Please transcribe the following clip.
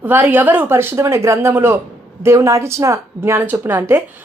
వారు ఎవరు పరిశుద్ధమైన గ్రంథములో దేవుడు నాకిచ్చిన జ్ఞానం చొప్పున అంటే,